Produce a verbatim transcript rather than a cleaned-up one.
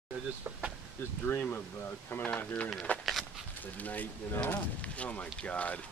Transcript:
I just just dream of uh, coming out here in a, at night, you know. Yeah. Oh my God.